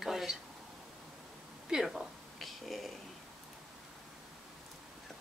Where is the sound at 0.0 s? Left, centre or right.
Centre.